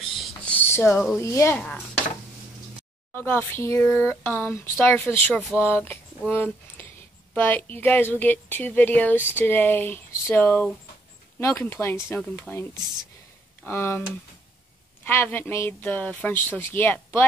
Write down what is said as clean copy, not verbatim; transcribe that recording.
So yeah. Vlog off here. Sorry for the short vlog, but you guys will get 2 videos today, so no complaints, no complaints. Haven't made the French toast yet, but.